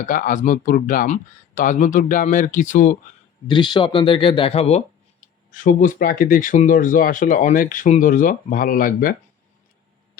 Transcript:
আজমতপুর গ্রাম। তো আজমতপুর গ্রামের কিছু দৃশ্য আপনাদেরকে দেখাবো। সবুজ প্রাকৃতিক সৌন্দর্য, আসলে অনেক সৌন্দর্য, ভালো লাগবে।